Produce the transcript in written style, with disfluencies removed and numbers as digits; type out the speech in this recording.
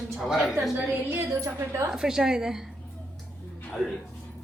Chocolate ತಂದರೆ ಎಲ್ಲಿ ಅದು ಚಾಕ್ಲೇಟ್? ಫ್ರೆಶ್ ಆಗಿದೆ. ಅಲ್ಲಿ.